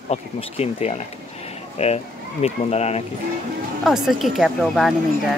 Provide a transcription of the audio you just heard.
Akik most kint élnek, mit mondanál nekik? Azt, hogy ki kell próbálni mindent.